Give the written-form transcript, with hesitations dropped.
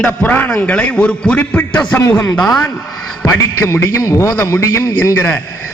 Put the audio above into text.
இந்த புராணங்களை ஒரு குறிப்பிட்ட சமூகம்தான் படிக்க முடியும், ஓத முடியும் என்கிற.